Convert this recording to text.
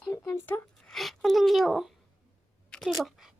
햄스터? 완전 귀여워. 대박.